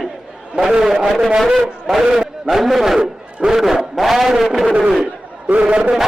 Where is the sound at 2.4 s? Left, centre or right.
Centre.